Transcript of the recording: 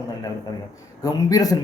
എല്ലാവർക്കും അറിയാം. ഗംഭീര സിനിമ.